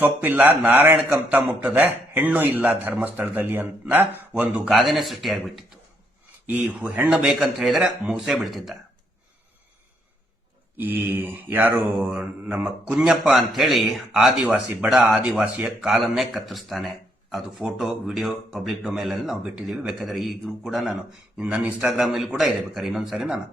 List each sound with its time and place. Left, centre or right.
0.0 s a man's voice: right
4.6 s speech: centre
6.5 s a man's voice: right
7.1 s a man's voice: centre
8.2 s speech: centre
10.8 s a man's voice: right
12.8 s a man's voice: centre
16.0 s speech: centre
19.4 s a man's voice: centre
21.3 s a man's voice: centre